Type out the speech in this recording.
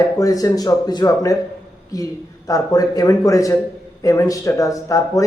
করেছেন সব কিছু আপনার কি, তারপরে পেমেন্ট করেছেন, পেমেন্ট স্ট্যাটাস, তারপরে।